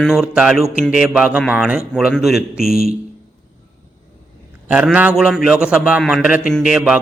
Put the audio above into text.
കണ്ണൂർ താലൂക്കിന്റെ ഭാഗമാണ് മുളന്തുരുത്തി. എറണാകുളം ലോക്സഭാ മണ്ഡലത്തിന്റെ.